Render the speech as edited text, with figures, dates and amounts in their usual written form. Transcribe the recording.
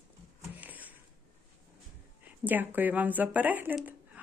Дякую вам за перегляд.